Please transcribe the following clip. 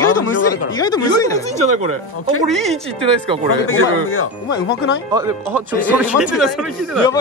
意外とむずい。意外とむずいね。むずいんじゃないこれ。あ、これいい位置いってないですかこれ。お前うまくない？あ、でも、あ、それ聞いてない、それ聞いてない。やば。